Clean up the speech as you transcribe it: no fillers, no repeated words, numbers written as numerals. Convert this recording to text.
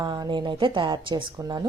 నేనైతే తయారు చేసుకున్నాను.